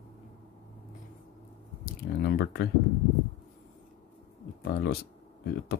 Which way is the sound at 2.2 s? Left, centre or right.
Left.